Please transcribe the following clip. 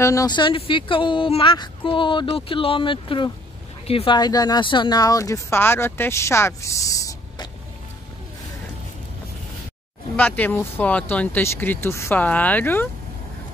Eu não sei onde fica o marco do quilômetro que vai da Nacional de Faro até Chaves. Batemos foto onde está escrito Faro.